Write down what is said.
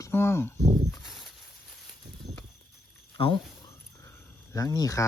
พี่น้อง เอา หลังนี่ขา